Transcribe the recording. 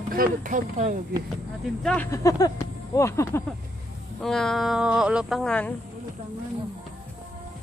카드 타 여기. 아, 진짜? 와. Nga ulutangan.